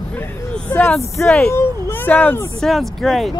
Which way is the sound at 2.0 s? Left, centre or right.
Left.